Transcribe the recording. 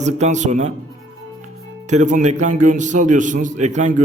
Yazdıktan sonra telefonun ekran görüntüsü alıyorsunuz. Ekran